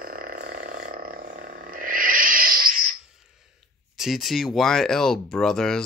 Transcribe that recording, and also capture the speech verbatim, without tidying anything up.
T T Y L, brothers.